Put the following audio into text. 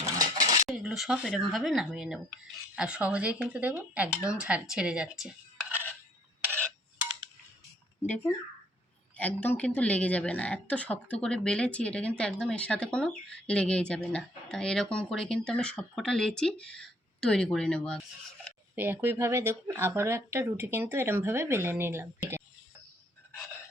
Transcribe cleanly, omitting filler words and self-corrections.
এগুলো সব এরকমভাবে নামিয়ে নেব। আর সহজেই কিন্তু দেখুন একদম ছেড়ে যাচ্ছে। দেখুন একদম কিন্তু লেগে যাবে না, এত শক্ত করে বেলেছি এটা কিন্তু একদম এর সাথে কোনো লেগেই যাবে না। তাই এরকম করে কিন্তু আমি সবকটা লেচি তৈরি করে নেব। তো একইভাবে দেখুন আবারও একটা রুটি কিন্তু এরকমভাবে বেলে নিলাম।